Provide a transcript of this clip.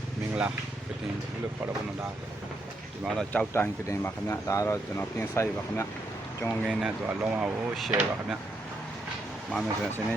မင်္ဂလာကတင်လို့ခေါ်တော့ပေါ့နော်။ဒါဒီမှာတော့ကျောက်တိုင်ကတင်ပါခင်ဗျ။ဒါကတော့ကျွန်တော်ကင်းဆိုင်ပါခင်ဗျ။ကျွန်းကင်းနဲ့သူကလုံးဝကို share ပါခင်ဗျ။မာမယ်ဆိုရင်စနေ။